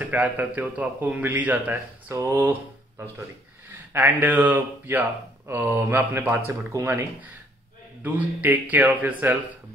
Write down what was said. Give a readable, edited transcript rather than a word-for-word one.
प्यार करते हो तो आपको मिल ही जाता है। So love story and या मैं अपने बात से भटकूंगा नहीं। Do take care of yourself.